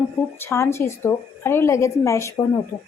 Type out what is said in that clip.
खूप छान शिजतो आणि लगेच मॅश पण होतो.